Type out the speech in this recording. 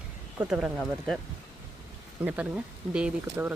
கொத்தவரங்காய் வருது. இந்த பாருங்கள், பேபி.